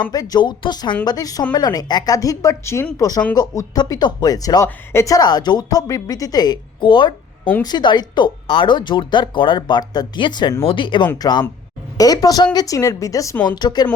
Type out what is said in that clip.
ট্রাম্পের যৌথ সাংবাদিক সম্মেলনে একাধিকবার চীন প্রসঙ্গ উত্থাপিত হয়েছিল। এছাড়া যৌথ বিবৃতিতে কোয়াড অংশীদারিত্ব আরও জোরদার করার বার্তা দিয়েছিলেন মোদি এবং ট্রাম্প। এই প্রসঙ্গে চীনের বিদেশ মন্ত্রকের